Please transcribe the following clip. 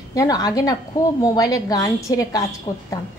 জানো আগে না খুব মোবাইলে গান ছেড়ে কাজ করতাম।